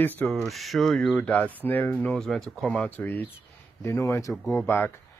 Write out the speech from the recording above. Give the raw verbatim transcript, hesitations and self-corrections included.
This to show you that snail knows when to come out to eat. They know when to go back.